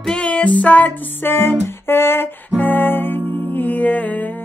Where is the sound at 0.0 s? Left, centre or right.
Centre.